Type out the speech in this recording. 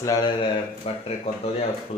ବେଳେ ବାଟରେ କଦଳୀ ଆଉ ଫୁଲ।